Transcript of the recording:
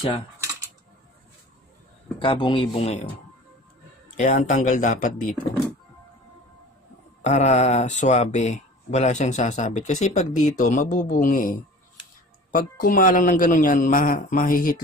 Siya. Kabungi-bungi, oh. Kaya ang tanggal dapat dito. Para suabe, wala siyang sasabit. Kasi pag dito, mabubungi eh. Pag kumalang ng ganun yan, mahihit.